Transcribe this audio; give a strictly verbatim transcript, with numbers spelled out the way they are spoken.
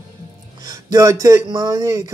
Do I take money?